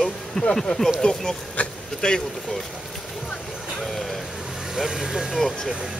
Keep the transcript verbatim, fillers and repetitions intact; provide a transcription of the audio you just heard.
Kwam toch nog de tegel tevoorschijn. Uh, we hebben het toch doorgezet om.